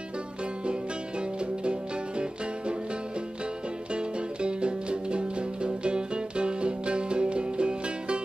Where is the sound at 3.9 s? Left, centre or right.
Right.